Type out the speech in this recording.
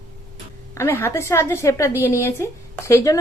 আমি হাতের সাহায্যে শেপটা দিয়ে নিয়েছি, সেই জন্য।